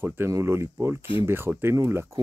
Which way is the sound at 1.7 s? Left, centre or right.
Right.